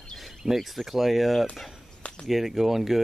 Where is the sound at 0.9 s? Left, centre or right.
Centre.